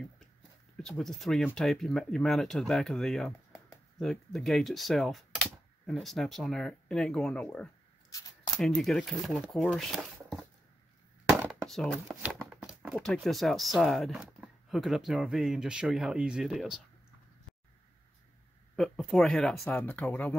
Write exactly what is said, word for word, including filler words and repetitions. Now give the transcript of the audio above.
It's with the three M tape. You, you mount it to the back of the, uh, the, the gauge itself, and it snaps on there. It ain't going nowhere. And you get a cable, of course. So we'll take this outside, hook it up to the R V, and just show you how easy it is. But before I head outside in the cold, I want